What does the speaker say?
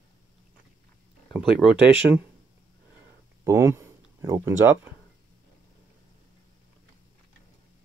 Complete rotation. Boom, it opens up.